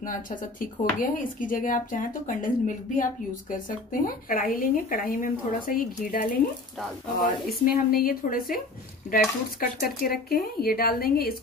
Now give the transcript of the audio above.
इतना अच्छा सा थिक हो गया है। इसकी जगह आप चाहें तो कंडेंस्ड मिल्क भी आप यूज कर सकते हैं। कढ़ाई लेंगे, कढ़ाई में हम थोड़ा सा ये घी डालेंगे और इसमें हमने ये थोड़े से dry fruits cut करके रखे हैं, ये डाल देंगे।